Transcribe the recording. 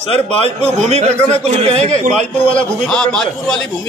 Sir, Bajpur भूमि प्रकरण में कुछ कहेंगे? बाजपुर वाला भूमि प्रकरण। बाजपुर वाली भूमि।